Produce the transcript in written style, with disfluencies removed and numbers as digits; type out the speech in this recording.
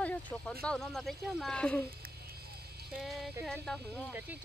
Chỗ con tàu nó mà biết chưa mà. Xe tàu.